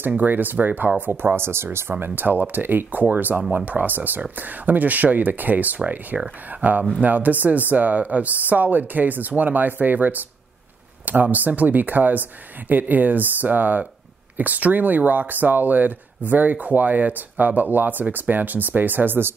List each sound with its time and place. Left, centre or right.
0.1 s speech: right
2.0 s speech: right
11.3 s speech: right